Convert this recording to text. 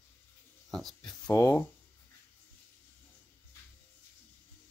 That's before.